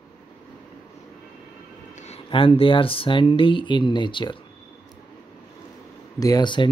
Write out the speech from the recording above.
And they are sandy in nature. They are sandy.